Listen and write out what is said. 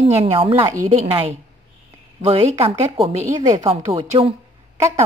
Nhen nhóm lại ý định này. Với cam kết của Mỹ về phòng thủ chung, các tàu.